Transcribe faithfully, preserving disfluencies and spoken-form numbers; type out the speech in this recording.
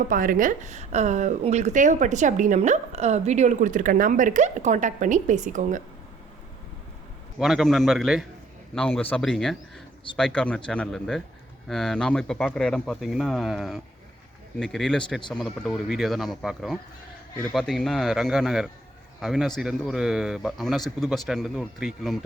பாருங்கள். உங்களுக்கு தேவைப்பட்டுச்சு அப்படின்னம்னா வீடியோவில் கொடுத்துருக்க நம்பருக்கு காண்டாக்ட் பண்ணி பேசிக்கோங்க. வணக்கம் நண்பர்களே, நான் உங்கள் சபரிங்க, ஸ்பைக் கார்னர் சேனல்லேருந்து. நாம் இப்போ பார்க்குற இடம் பார்த்தீங்கன்னா, இன்றைக்கி ரியல் எஸ்டேட் சம்மந்தப்பட்ட ஒரு வீடியோ தான் நாம் பார்க்குறோம். இது பார்த்தீங்கன்னா ரங்கா நகர், அவினாசிலேருந்து ஒரு ப- அவினாசி புது பஸ் ஸ்டாண்ட்லேருந்து ஒரு த்ரீ கிலோமீட்டர்.